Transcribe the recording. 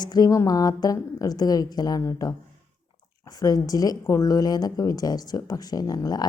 Ice cream മാത്രം എടുത്ത് കഴിക്കലാണ് കേട്ടോ. ഫ്രിഡ്ജിൽ കൊള്ളൂലേന്നൊക്കെ വിചാരിച്ചു, പക്ഷേ ഞങ്ങൾ.